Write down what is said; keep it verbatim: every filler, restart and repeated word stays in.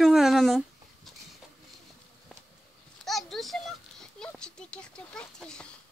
À la maman. Oh, doucement. Non, tu t'écartes pas tes jambes.